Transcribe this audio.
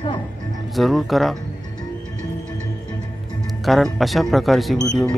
जरूर करा, कारण अशा प्रकारचे व्हिडिओ मी.